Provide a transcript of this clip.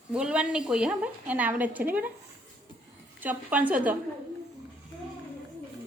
બોલવાનું નહીં કોઈ, હા ભાઈ, એને આવડે જ છે ને બેટા. 54 શોધો.